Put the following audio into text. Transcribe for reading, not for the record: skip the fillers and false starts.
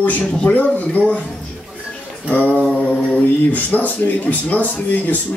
Очень популярны, но и в XVI веке, и в XVII веке.